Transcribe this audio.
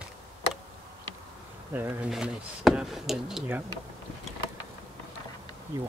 There, and then they snap, and then you